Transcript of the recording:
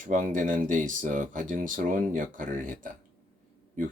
추방되는 데 있어 가증스러운 역할을 했다.